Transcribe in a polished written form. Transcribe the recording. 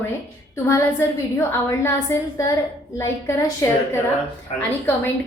तुम्हाला जर व्हिडिओ आवडला असेल तर लाईक करा, शेअर करा आणि कमेंट.